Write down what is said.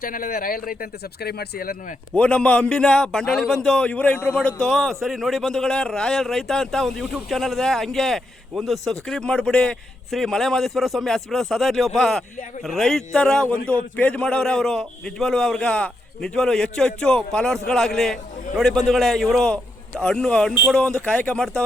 Channel ಇದೆ, royal ರೈತ ಅಂತ, ಸಬ್ಸ್ಕ್ರೈಬ್ ಮಾಡಿಸಿ ಎಲ್ಲರನ್ನೂ. ಓ, ನಮ್ಮ ಅಂಬಿನ ಬಂಡಳಿ ಬಂದು ಇವರೇ ಇಂಟ್ರೂ ಮಾಡುತ್ತು. ಸರಿ, ನೋಡಿ ಬಂಧುಗಳೇ, ರಾಯಲ್ ರೈತ ಅಂತ ಒಂದು ಯೂಟ್ಯೂಬ್ ಚಾನಲ್ ಇದೆ, ಹಂಗೆ ಒಂದು ಸಬ್ಸ್ಕ್ರೈಬ್ ಮಾಡಿಬಿಡಿ. ಶ್ರೀ ಮಲೆ ಮಹದೇಶ್ವರ ಸ್ವಾಮಿ ಆಶೀರ್ವಾದ ಸದಾ ಇರಲಿ. ಒಬ್ಬ ರೈತರ ಒಂದು ಪೇಜ್ ಮಾಡವ್ರೆ ಅವರು. ನಿಜವಾಗ್ಲೂ ಅವ್ರಿಗೆ ನಿಜವಾಗ್ಲೂ ಹೆಚ್ಚು ಹೆಚ್ಚು ಫಾಲೋವರ್ಸ್ಗಳಾಗಲಿ. ನೋಡಿ ಬಂಧುಗಳೇ, ಇವರು ಹಣ್ಣು ಹಣ್ಣು ಕೊಡುವ ಒಂದು ಕಾಯಕ ಮಾಡ್ತಾವ್ರೆ.